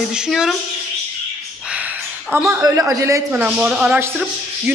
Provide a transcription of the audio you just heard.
Düşünüyorum. Ama öyle acele etmeden bu arada araştırıp.